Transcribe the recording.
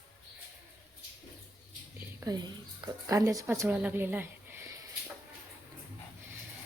काय कांद्याचा पाचोळा लागलेला आहे.